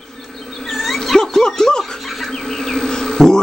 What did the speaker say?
Look, look, look!